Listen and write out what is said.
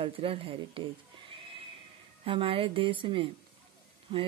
Cultural heritage. हमारे देश में।